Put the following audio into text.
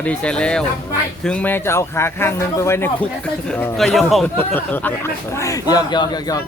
ดีใจแล้ว ถึงแม้จะเอาขาข้างนึงไปไว้ในคุก ก็ยอม หยอกหยอกหยอกหยอก